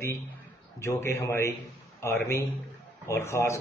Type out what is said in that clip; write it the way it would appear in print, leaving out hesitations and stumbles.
जो कि हमारी आर्मी और ख़ास।